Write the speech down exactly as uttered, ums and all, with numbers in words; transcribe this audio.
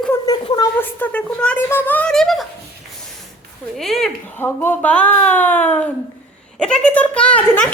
দেখুন দেখুন অবস্থা দেখুন। আরে বাবা, আরে বাবা, এ ভগবান, এটা কি তোর কাজ না?